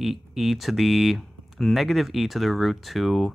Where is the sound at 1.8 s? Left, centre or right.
Centre.